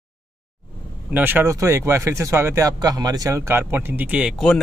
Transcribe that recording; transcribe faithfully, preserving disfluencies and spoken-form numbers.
नमस्कार दोस्तों, एक बार फिर से स्वागत है आपका हमारे channel car point Hindi के एक और।